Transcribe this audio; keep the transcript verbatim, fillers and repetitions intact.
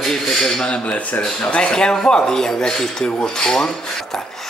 Gépeket már nem lehet szeretni. Nekem van ilyen vetítő otthon.